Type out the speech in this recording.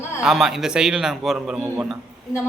ஆமாம், இந்த சைடில் நாங்கள் போகிறோம் பாருங்க ஒவ்வொன்றா. இந்த.